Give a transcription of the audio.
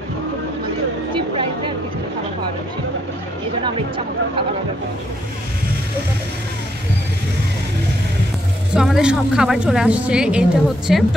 খুব মানে চিপ প্রাইসে আর কি খাবার পাওয়া যাচ্ছে, এই জন্য আমরা ইচ্ছা মতো খাবার অর্ডার করছি। সো আমাদের সব খাবার চলে আসছে। এইটা হচ্ছে।